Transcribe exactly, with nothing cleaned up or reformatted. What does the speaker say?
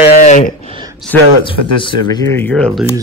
All right. So let's put this over here. You're a loser.